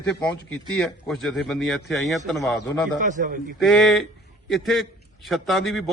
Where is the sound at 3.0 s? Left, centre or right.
Right.